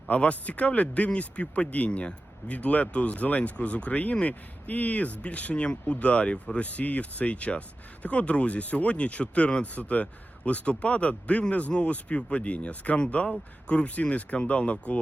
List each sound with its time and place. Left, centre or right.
0.1 s speech: left